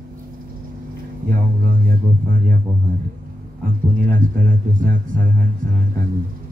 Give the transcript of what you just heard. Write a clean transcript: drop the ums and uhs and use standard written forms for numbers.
Ya Allah, Ya Ghaffar, Ya Qahar, ampunilah segala dosa kesalahan-kesalahan kami.